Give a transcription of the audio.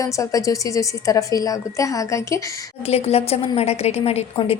ಒಂದು ಸ್ವಲ್ಪ juicy juicy ಥರ ಫೀಲ್ ಆಗುತ್ತೆ. ಹಾಗಾಗಿ ಆಗಲೇ ಗುಲಾಬ್ ಜಾಮೂನ್ ಮಾಡೋಕೆ ರೆಡಿ ಮಾಡಿ ಇಟ್ಕೊಂಡಿದ್ದೆ.